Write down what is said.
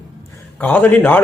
காதலின்.